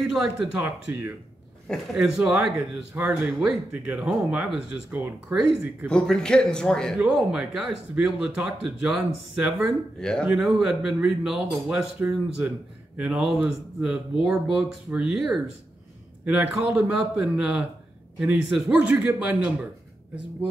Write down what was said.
He'd like to talk to you. And so I could just hardly wait to get home. I was just going crazy. Pooping kittens, weren't you? Oh my gosh, to be able to talk to John Severin, you know, who had been reading all the Westerns and all the war books for years. And I called him up and he says, "Where'd you get my number?" I said, well,